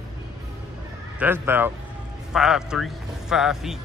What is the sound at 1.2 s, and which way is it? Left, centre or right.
Speech, centre.